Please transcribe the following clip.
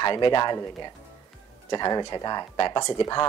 ช้ไม่ได้เลยเนี่ย จะทำให้มันใช้ได้ แต่ประสิทธิภาพ